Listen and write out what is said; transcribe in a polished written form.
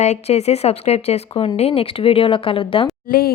Like చేసి subscribe చేసుకోండి. Next వీడియోలో కలుద్దాం. మళ్ళీ.